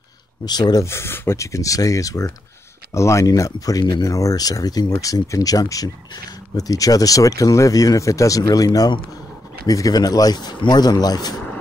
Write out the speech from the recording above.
We're sort of, what you can say is we're aligning up and putting it in order so everything works in conjunction with each other so it can live even if it doesn't really know. We've given it life, more than life.